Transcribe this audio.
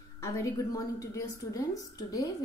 A very good morning to dear students. Today we